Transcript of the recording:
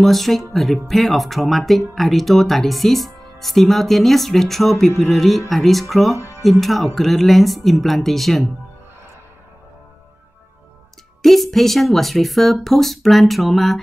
Demonstrate a repair of traumatic iridodialysis, simultaneous retropupillary iris claw intraocular lens implantation. This patient was referred post-blunt trauma.